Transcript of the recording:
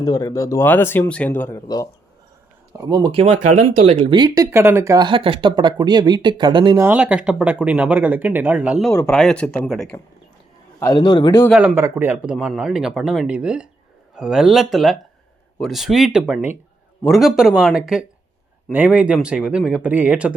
வருகிறதோ, துவாதசியும் சேர்ந்து வருகிறதோ, ரொம்ப முக்கியமாக கடன் தொல்லைகள், வீட்டு கடனுக்காக கஷ்டப்படக்கூடிய, வீட்டு கடனினால் கஷ்டப்படக்கூடிய நபர்களுக்கு இன்றைய நாள் நல்ல ஒரு பிராயச்சித்தம் கிடைக்கும். அதுலேருந்து ஒரு விடுவு காலம் பெறக்கூடிய அற்புதமான நாள். நீங்கள் பண்ண வேண்டியது வெள்ளத்தில் ஒரு ஸ்வீட்டு பண்ணி முருகப்பெருமானுக்கு நைவேத்தியம் செய்வது மிகப்பெரிய ஏற்றத்தை.